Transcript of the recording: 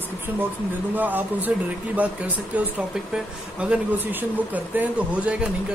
Description box में दे दूंगा, आप उनसे डायरेक्टली बात कर सकते हो उस टॉपिक पे। अगर निगोशिएशन वो करते हैं तो हो जाएगा, नहीं।